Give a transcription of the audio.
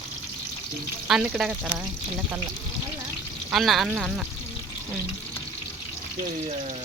ಅನ್ನ ಕಡಾಕತ್ತಾರ ಎಲ್ಲ ಕಲ್ಲ. ಅನ್ನ ಅನ್ನ ಅನ್ನ. ಹ್ಞೂ.